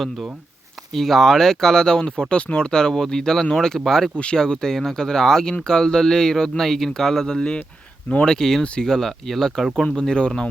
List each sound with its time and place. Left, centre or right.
0.9 s speech: centre
8.6 s speech: left
8.9 s speech: centre